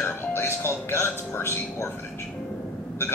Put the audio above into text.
Terrible place called God's Mercy Orphanage. The